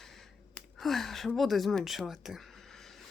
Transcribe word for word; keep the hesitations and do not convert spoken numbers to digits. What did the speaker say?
Ой, буду зменшувати.